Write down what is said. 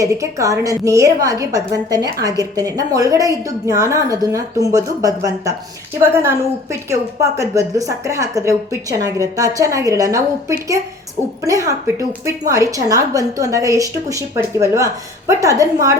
ಅದಕ್ಕೆ ಕಾರಣ ನೇರವಾಗಿ ಭಗವಂತನೇ ಆಗಿರ್ತಾನೆ. ನಮ್ಮ ಒಳಗಡೆ ಇದ್ದು ಜ್ಞಾನ ಅನ್ನೋದನ್ನ ತುಂಬೋದು ಭಗವಂತ. ಇವಾಗ ನಾನು ಉಪ್ಪಿಟ್ಟಿಗೆ ಉಪ್ಪು ಹಾಕೋದ್ ಬದಲು ಸಕ್ಕರೆ ಹಾಕಿದ್ರೆ ಉಪ್ಪಿಟ್ಟು ಚೆನ್ನಾಗಿರುತ್ತಾ? ಚೆನ್ನಾಗಿರಲ್ಲ. ನಾವು ಉಪ್ಪಿಟ್ಟಿಗೆ ಉಪ್ಪನ್ನೇ ಹಾಕ್ಬಿಟ್ಟು ಉಪ್ಪಿಟ್ಟು ಮಾಡಿ ಚೆನ್ನಾಗಿ ಬಂತು ಅಂದಾಗ ಎಷ್ಟು ಖುಷಿ ಪಡ್ತೀವಲ್ವ? ಬಟ್ ಅದನ್ನು.